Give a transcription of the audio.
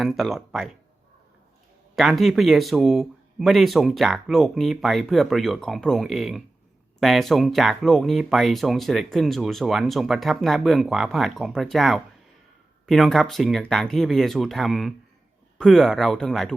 นั้นตลอดไป การที่พระเยซูไม่ได้ทรงจากโลกนี้ไปเพื่อประโยชน์ของพระองค์เอง แต่ทรงจากโลกนี้ไปทรงเสด็จขึ้นสู่สวรรค์ทรงประทับหน้าเบื้องขวาพระหัตถ์ของพระเจ้า พี่น้องครับสิ่งต่างๆที่พระเยซูทำ เพื่อเราทั้งหลายทุก